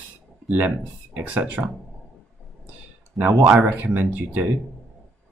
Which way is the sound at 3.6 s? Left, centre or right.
Right.